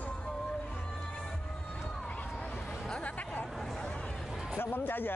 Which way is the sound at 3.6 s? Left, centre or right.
Centre.